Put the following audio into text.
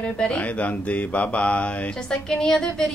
Everybody. Bye, Dundee. Bye-bye. Just like any other video.